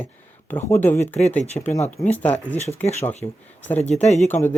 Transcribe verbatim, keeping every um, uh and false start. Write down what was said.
Проходив відкритий чемпіонат міста зі швидких шахів серед дітей віком до.